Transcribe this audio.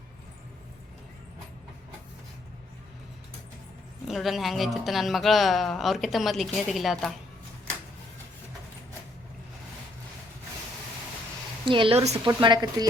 ನೋಡೋಣ ಹೆಂಗೈತಿತ್ತು. ನನ್ನ ಮಗಳ ಅವ್ರಕ್ಕಿಂತ ಮೊದ್ಲು ಈಕಿನೇ ತೆಗಿಲಾತ. ನೀವೆಲ್ಲರೂ ಸಪೋರ್ಟ್ ಮಾಡಕತ್ತೀರಿ.